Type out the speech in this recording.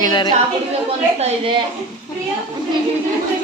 ಇದ್ದಾರೆ. ಚಾ ಕುಡಿಬೇಕು ಅನಿಸ್ತಾ ಇದೆ.